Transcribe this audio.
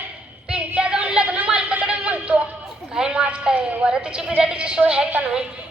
पिंट्या जाऊन लग्न मालकाकडे म्हणतो, काय मग आज काय वरातीची बिरातीची सोय आहे का नाही?